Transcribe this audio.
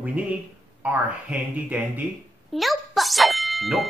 We need our handy dandy notebook.